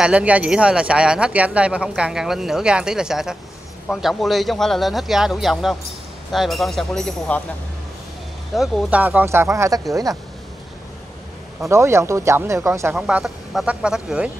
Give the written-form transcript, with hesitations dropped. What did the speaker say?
Lên ga dĩ thôi là xài hết ga đến đây mà không cần, cần lên nửa ga tí là xài thôi. Quan trọng poly chứ không phải là lên hết ga đủ dòng đâu. Đây bà con xài poly cho phù hợp nè. Đối của ta con xài khoảng 2 tấc rưỡi nè. Còn đối với dòng tua chậm thì con xài khoảng 3 tấc, 3 tấc, 3 tấc rưỡi.